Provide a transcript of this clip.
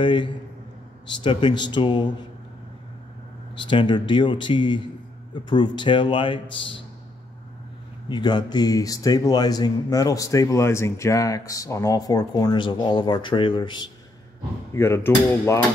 Stepping stool, standard DOT approved tail lights. You got the metal stabilizing jacks on all four corners of all of our trailers. You got a dual lock.